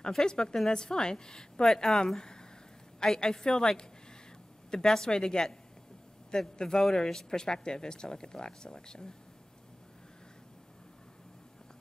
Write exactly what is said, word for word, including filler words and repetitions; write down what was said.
On Facebook, then that's fine. But um, I, I feel like the best way to get the, the voters' perspective is to look at the last election.